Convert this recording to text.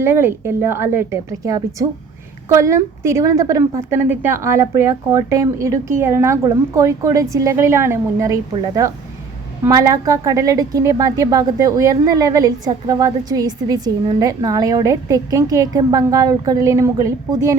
ജില്ലകളിൽ yellow alert പ്രഖ്യാപിച്ചു. കൊല്ലം, തിരുവനന്തപുരം, പത്തനംതിട്ട, ആലപ്പുഴ, കോട്ടയം, ഇടുക്കി, എറണാകുളം, കോഴിക്കോട് ജില്ലകളിലാണ് മുന്നറിയിപ്പുള്ളത്. മലാക്ക കടലിടുക്കിന്റെ മധ്യഭാഗത്ത് ഉയർന്ന ലെവലിൽ ചക്രവാത ചുഴി സ്ഥിതി ചെയ്യുന്നുണ്ട്. നാളെയോടെ തെക്കൻ കിഴക്കൻ ബംഗാൾ ഉൾക്കടലിന് മുകളിൽ പുതിയ